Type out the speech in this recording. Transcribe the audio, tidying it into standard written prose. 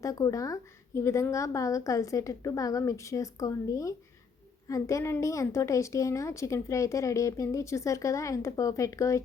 కూడా ఈ విధంగా బాగా కలిసేటట్టు బాగా మిక్స్ చేసుకోండి. అంతేనండి, ఎంతో టేస్టీ అయిన చికెన్ ఫ్రై అయితే రెడీ అయిపోయింది. చూసారు కదా ఎంత పర్ఫెక్ట్గా.